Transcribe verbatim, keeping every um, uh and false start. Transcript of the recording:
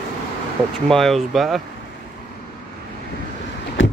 Looks miles better.